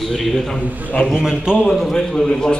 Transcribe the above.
Ви там аргументовано виклали власну.